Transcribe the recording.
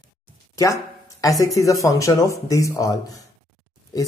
क्या? Sx is a function of these all.